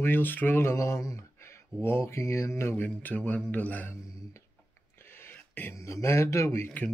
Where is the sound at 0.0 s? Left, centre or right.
Left.